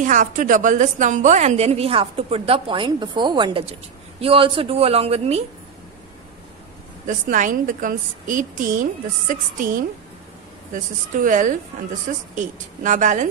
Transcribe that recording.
We have to double this number and then we have to put the point before one digit. You also do along with me. This 9 becomes 18, this 16, this is 12 and this is 8. Now balance.